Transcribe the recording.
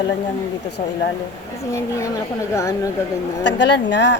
Tanggalan yan dito sa ilalim. Kasi nga hindi naman ako nag-aano, nagaganyan. Tanggalan nga.